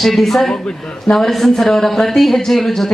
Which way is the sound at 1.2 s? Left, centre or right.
Centre.